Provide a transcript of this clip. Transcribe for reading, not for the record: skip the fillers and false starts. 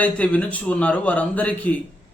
అయితే వినుచు ఉన్నారో వారందరికీ.